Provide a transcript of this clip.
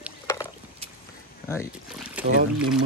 Ai.